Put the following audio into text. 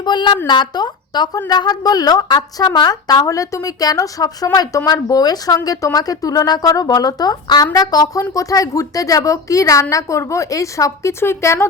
বললাম, না তো। তখন রাহাত বলল, আচ্ছা মা, তাহলে তুমি কেন সবসময় তোমার বউয়ের সঙ্গে তোমাকে তুলনা করো বলো তো? আমরা কখন কোথায় ঘুরতে যাব, কি রান্না করব, এই সব কিছুই কেন